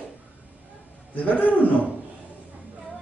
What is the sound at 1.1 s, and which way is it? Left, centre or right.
Speech, left.